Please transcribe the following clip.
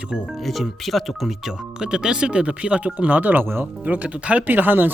얘 지금 피가 조금 있죠. 그때 뗐을 때도 피가 조금 나더라고요. 이렇게 또 탈피를 하면서.